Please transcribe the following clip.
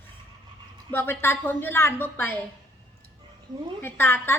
บอกไปตัดผมอยู่ร้านบ่ไป ให้ตาตัด